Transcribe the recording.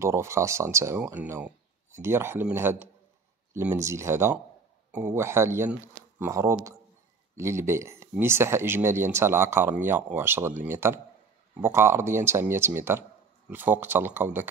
ظروف خاصة نتاعو أنه غادي يرحل من هاد المنزل هذا، وهو حاليا معروض للبيع. مساحة إجمالية نتاع العقار 110 المتر، بقعة أرضية نتاع 100 متر. الفوق تلقاو داك.